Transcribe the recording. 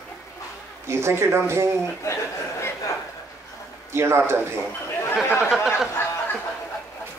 You think you're done peeing? You're not done peeing.